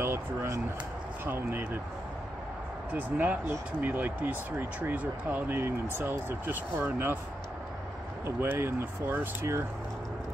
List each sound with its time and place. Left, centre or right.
0.0 s a sound: right
1.2 s speech: right
2.9 s speech: centre
8.4 s speech: right